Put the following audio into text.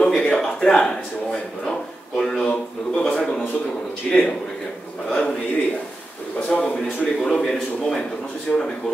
Colombia, que era Pastrana en ese momento, ¿no? Con lo que puede pasar con nosotros, con los chilenos, por ejemplo, para dar una idea. Lo que pasaba con Venezuela y Colombia en esos momentos, no sé si ahora mejoró.